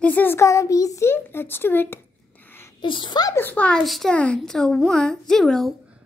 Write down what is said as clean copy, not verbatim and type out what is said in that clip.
This is gonna be easy. Let's do it. It's 5 plus 5 is 10. So 1, 0.